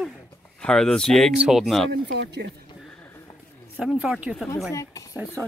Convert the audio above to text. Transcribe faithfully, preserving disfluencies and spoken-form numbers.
How are those Yeggs holding up? Seven fortieth. Seven fortieth of the way. So it's